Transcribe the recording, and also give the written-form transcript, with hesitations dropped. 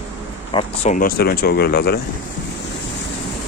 Арткы салондон сиздер менен чогуу көрөлү азыр.